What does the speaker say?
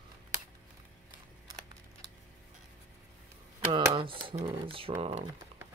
That's wrong.